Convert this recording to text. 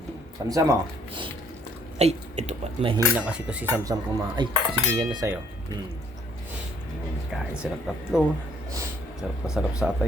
Samsam oh. Ay, ito pa. Mahina kasi ito si Samsam kuma. Ay, sige, yan na sa'yo. Kain sila tatlo. Sarap na sarap sa atay.